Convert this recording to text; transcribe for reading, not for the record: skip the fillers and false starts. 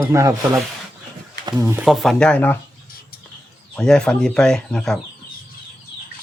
นะครับสำหรับ ความฝันยายเนาะ ขอยายฝันดีไปนะครับ